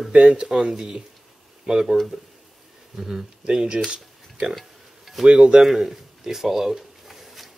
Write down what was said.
Bent on the motherboard, but then you just kind of wiggle them and they fall out.